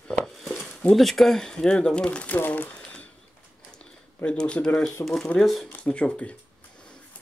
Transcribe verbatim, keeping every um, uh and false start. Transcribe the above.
Удочка, я ее давно ждал. Пойду, собираюсь в субботу в лес с ночевкой.